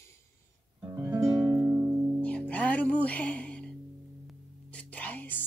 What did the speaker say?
Ni hablar mujer, tú traes.